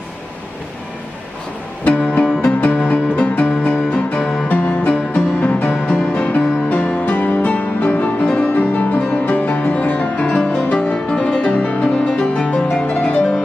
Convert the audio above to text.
(no speech)